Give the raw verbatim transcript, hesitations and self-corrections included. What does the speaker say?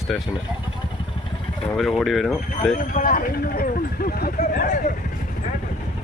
സ്റ്റേഷന് അവർ ഓടി വരുന്നു. ദേ. ഇപ്പോൾ അറിയുന്നതേ ഉള്ളൂ.